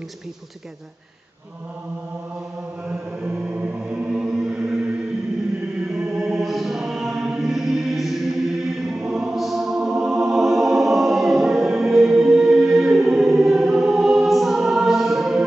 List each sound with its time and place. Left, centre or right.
3.3 s music: right
5.9 s chant: centre
8.9 s music: centre